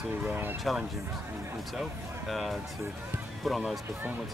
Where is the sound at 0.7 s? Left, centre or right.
Centre.